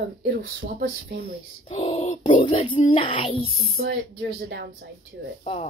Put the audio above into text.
It'll swap us families. Oh, bro, that's nice. But there's a downside to it.